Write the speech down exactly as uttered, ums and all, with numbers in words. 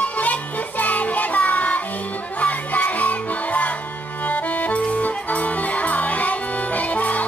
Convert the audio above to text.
Lektu się nie boi, choć daleko rąk.